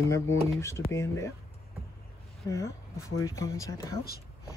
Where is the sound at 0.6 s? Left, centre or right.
Centre.